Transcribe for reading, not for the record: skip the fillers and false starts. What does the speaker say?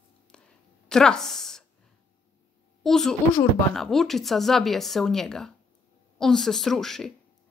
Tras! Užurbana vučica zabije se u njega. On se sruši.